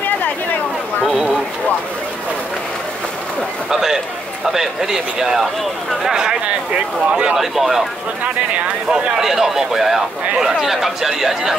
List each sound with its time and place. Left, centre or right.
3.7 s speech: centre; by 7.3 s right
7.3 s speech: centre
8.5 s speech: right
9.2 s speech: centre